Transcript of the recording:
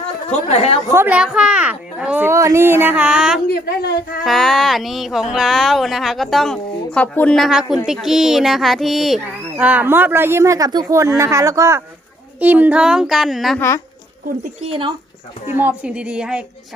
ครบแล้ว ครบแล้วค่ะ โอ้ นี่นะคะ หยิบได้เลยค่ะ ค่ะ นี่ของเรานะคะ ก็ต้องขอบคุณนะคะ คุณติ๊กกี้นะคะที่มอบรอยยิ้มให้กับทุกคนนะคะ แล้วก็อิ่มท้องกันนะคะ คุณติ๊กกี้เนาะที่มอบสิ่งดีๆให้